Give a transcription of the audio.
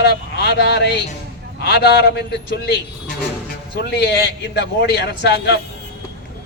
ஆதாரை ஆதாரம் என்று சொல்லிய இந்த மோடி அரசாங்கம்.